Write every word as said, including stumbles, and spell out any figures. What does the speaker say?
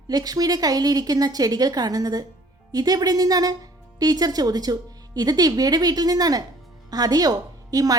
ലക്ഷ്മിയുടെ കയ്യിലിരിക്കുന്ന ചെടികൾ കാണുന്നത്. ഇതെവിടെ നിന്നാണ്? ടീച്ചർ ചോദിച്ചു. ഇത് ദിവ്യയുടെ വീട്ടിൽ നിന്നാണ്. അതെയോ? ഈ.